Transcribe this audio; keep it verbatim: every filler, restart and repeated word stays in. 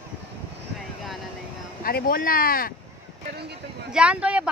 नहीं, गाना नहीं गाऊं. अरे बोल ना. करूंगी तो. जान दो ये.